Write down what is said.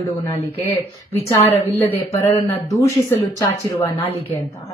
ನಾಲಿಗೆ, ವಿಚಾರವಿಲ್ಲದೆ ಪರರನ್ನ ದೂಷಿಸಲು ಚಾಚಿರುವ ನಾಲಿಗೆ ಅಂತ.